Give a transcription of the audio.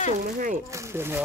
ส่งมาให้